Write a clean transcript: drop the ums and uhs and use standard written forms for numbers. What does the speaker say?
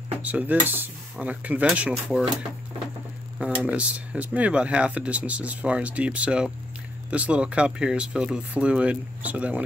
So this, on a conventional fork, is maybe about half the distance as far as deep. So this little cup here is filled with fluid so that when